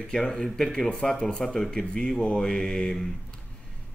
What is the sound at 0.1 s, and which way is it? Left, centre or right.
Speech, centre.